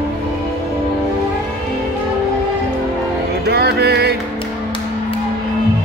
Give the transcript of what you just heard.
Go Darby!